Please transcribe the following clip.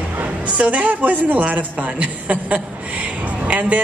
So that wasn't a lot of fun. And then